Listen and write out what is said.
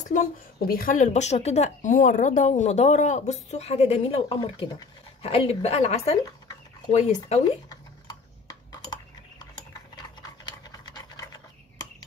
أصلا، وبيخلي البشرة كده مورده ونضاره. بصوا حاجة جميلة وقمر كده. هقلب بقى العسل كويس قوي.